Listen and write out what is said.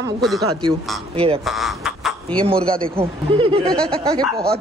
आपको दिखाती हूँ। ये देखो, ये मुर्गा देखो। बहुत।